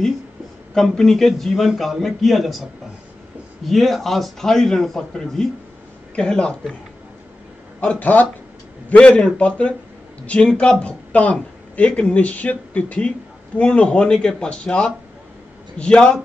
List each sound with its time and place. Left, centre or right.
0.7 s a man's voice: centre
3.6 s a man's voice: centre
6.1 s speech: centre
7.8 s speech: left
8.8 s speech: left